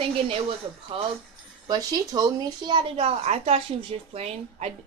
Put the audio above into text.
Thinking it was a pug, but she told me she had a dog. I thought she was just playing.